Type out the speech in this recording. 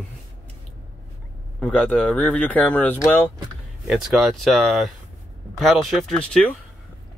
We've got the rear view camera as well. It's got paddle shifters too.